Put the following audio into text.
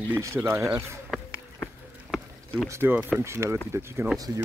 Leash that I have. Still have functionality that you can also